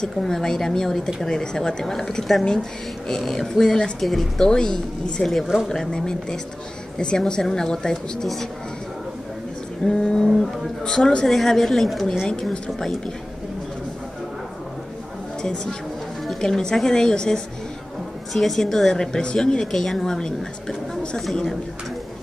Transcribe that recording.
Sé cómo me va a ir a mí ahorita que regrese a Guatemala, porque también fui de las que gritó y celebró grandemente esto. Decíamos era una gota de justicia. Solo se deja ver la impunidad en que nuestro país vive. Sencillo. Y que el mensaje de ellos sigue siendo de represión y de que ya no hablen más, pero vamos a seguir hablando.